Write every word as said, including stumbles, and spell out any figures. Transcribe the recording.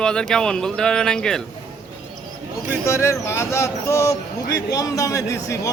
বাজার কেমন বলতে পারবেন আঙ্কেল? কবিতরের বাজার তো খুবই কম দামে দিছি।